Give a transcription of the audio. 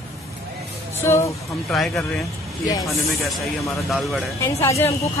सो हम ट्राई कर रहे हैं कि ये खाने में कैसा है। ये हमारा दाल वड़ा है। एंड साजन हमको।